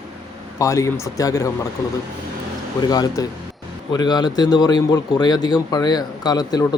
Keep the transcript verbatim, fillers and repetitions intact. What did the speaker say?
പാലിയം സത്യാഗ്രഹം നടക്കുന്നത്. ഒരു കാലത്ത് ഒരു കാലത്ത് എന്ന് പറയുമ്പോൾ കുറേയധികം പഴയ കാലത്തിലോട്ട്.